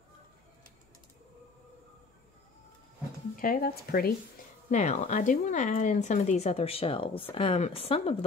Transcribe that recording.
Okay, that's pretty. Now, I do want to add in some of these other shells. Some of